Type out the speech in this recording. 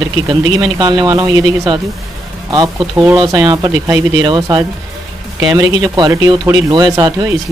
की गंदगी मैं निकालने वाला हूँ। ये देखिए साथियों, आपको थोड़ा सा यहाँ पर दिखाई भी दे रहा होगा, शायद कैमरे की जो क्वालिटी है वो थोड़ी लो है साथियों, इसलिए।